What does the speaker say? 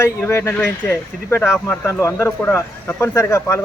27 నిర్వహించే సిద్దిపేట హాఫ్ మారథాన్లో అందరూ కూడా తప్పనిసరిగా పాల్గొ.